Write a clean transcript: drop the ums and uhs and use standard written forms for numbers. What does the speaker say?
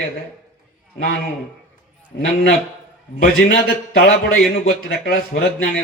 ಅದ. ನಾನು ನನ್ನ ಭಜನಾದ ತಳಬುಡ ಏನು ಗೊತ್ತಿರಕ್ಕಲ್ಲ, ಸ್ವರಜ್ಞಾನ.